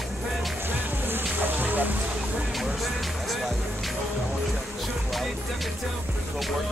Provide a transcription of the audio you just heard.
I just think opportunity worse. That's why I want you to go work.